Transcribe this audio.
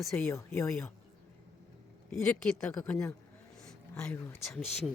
보세요. 요요. 이렇게 있다가 그냥 아이고 참.